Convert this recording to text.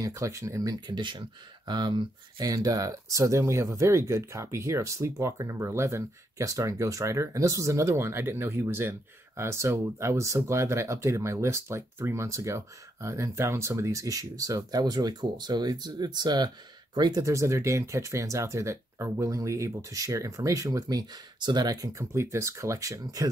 A collection in mint condition. So then we have a very good copy here of Sleepwalker number 11, guest starring Ghost Rider. And this was another one I didn't know he was in. So I was so glad that I updated my list like 3 months ago and found some of these issues. So that was really cool. So it's great that there's other Dan Ketch fans out there that are willingly able to share information with me so that I can complete this collection.